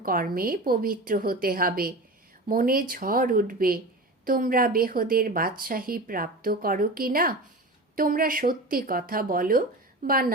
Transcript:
কর্মে পবিত্র হতে হবে। মনে ঝড় উঠবে, তোমরা বেহদের বাদশাহী প্রাপ্ত করো কি না? তোমরা সত্যি কথা বলো বা।